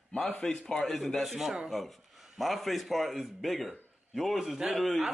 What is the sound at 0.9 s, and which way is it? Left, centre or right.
A man's voice, centre.